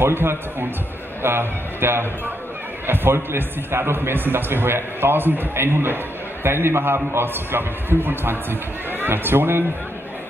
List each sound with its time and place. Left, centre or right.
0.0 s a man's voice: right
5.7 s a man's voice: right